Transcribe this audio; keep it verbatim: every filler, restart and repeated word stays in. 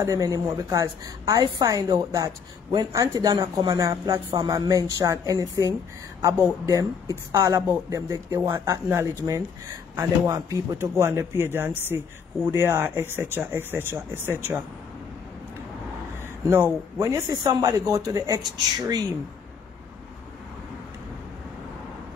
Them anymore, because I find out that when Auntie Donna come on our platform and mention anything about them, it's all about them. They, they want acknowledgement and they want people to go on the page and see who they are, et cetera, et cetera, et cetera. Now, when you see somebody go to the extreme